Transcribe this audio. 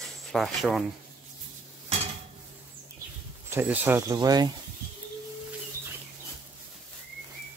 Flash on. Take this hurdle away.